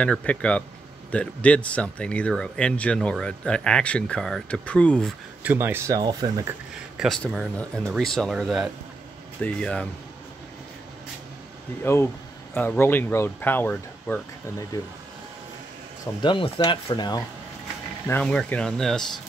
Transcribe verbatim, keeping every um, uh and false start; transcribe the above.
Center pickup that did something, either an engine or an action car, to prove to myself and the customer and the, and the reseller that the um, the O uh, Rolling Road powered work, and they do. So I'm done with that for now. Now I'm working on this.